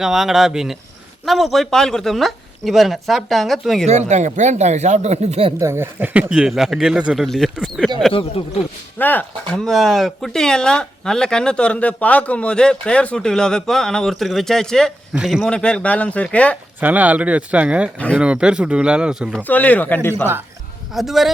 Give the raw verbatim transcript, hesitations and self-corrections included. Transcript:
வாங்கடா அப்படின்னு நம்ம போய் பால் கொடுத்தோம்னா இங்கே பாருங்க, சாப்பிட்டாங்க, தூங்கிடுவாங்க. பேன்ட்டாங்க பேன்ட்டாங்க, சாப்பிட்டு வந்து பேன்ட்டாங்க. நாங்கள் என்ன சொல்கிறோம் இல்லையா? தூக்கு தூக்கு தூக்கு. அண்ணா, நம்ம குட்டிங்க எல்லாம் நல்ல கண்ணு திறந்து பார்க்கும்போது பெயர் சூட்டு விழா வைப்போம். ஆனால் ஒருத்தருக்கு வச்சாச்சு, இன்னைக்கு மூணு பேருக்கு பேலன்ஸ் இருக்கு. சனா ஆல்ரெடி வச்சுட்டாங்க. அது நம்ம பேர் சுட்டு விழால சொல்கிறோம். சொல்லிடுவோம் கண்டிப்பாக. அதுவரை.